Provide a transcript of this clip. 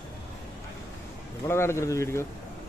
எவ்வளோதான் எடுக்கிறது வீடியோ?